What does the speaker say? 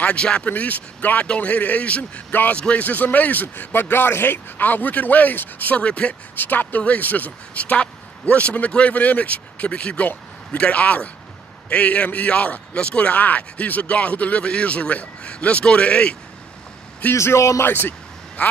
Our Japanese. God don't hate Asian. God's grace is amazing. But God hate our wicked ways. So repent. Stop the racism. Stop worshiping the graven image. Can we keep going? We got Ara. A-M-E-R. Let's go to I. He's a God who delivered Israel. Let's go to A. He's the Almighty.